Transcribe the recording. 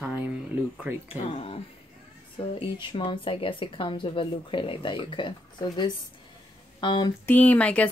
Time Loot Crate pin. Oh. So each month, I guess it comes with a loot crate like that you could. So this theme, I guess.